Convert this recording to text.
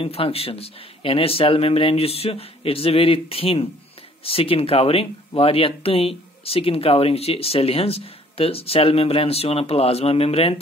Functions. यानी cell membrane it's a very thin skin covering, वारियाह तंग skin covering cell his, तो cell membrane one plasma membrane.